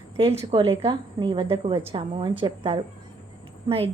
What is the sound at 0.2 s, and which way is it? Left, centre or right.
A woman's voice, right.